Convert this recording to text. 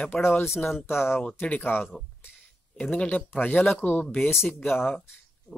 భయపడవలసినంత ఒత్తిడి కాదు. ఎందుకంటే ప్రజలకు బేసిక్గా.